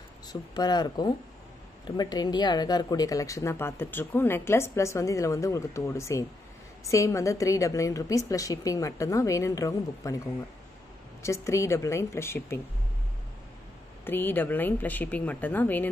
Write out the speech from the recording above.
சூப்பராக இருக்கும். ரொம்ப ட்ரெண்டியாக அழகாக இருக்கக்கூடிய கலெக்ஷன் தான் பார்த்துட்ருக்கோம். நெக்லஸ் ப்ளஸ் வந்து இதில் வந்து உங்களுக்கு தோடு சேம் சேம் வந்து 399 rupees plus shipping மட்டும்தான். வேணுன்றவங்க புக் பண்ணிக்கோங்க. Just 399 plus shipping, 399 plus shipping மட்டும்தான். வேணும்.